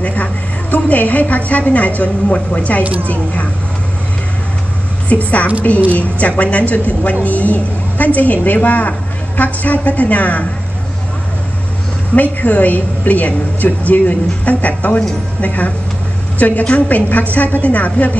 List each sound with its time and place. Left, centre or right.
0.0 s a woman's voice: left
5.1 s a woman's voice: left
12.2 s a woman's voice: left